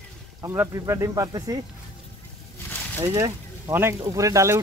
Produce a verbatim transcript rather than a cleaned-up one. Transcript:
আমরা পিঁপড়ার ডিম পারতেছি, এই যে অনেক উপরে ডালে।